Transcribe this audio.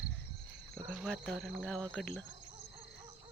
बघा वातावरण गावाकडलं.